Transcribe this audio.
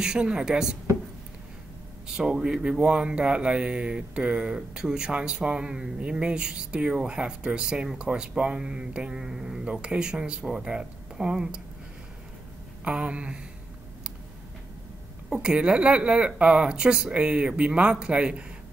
I guess. So we want that like the two transform image still have the same corresponding locations for that point. Okay, let just a remark, like.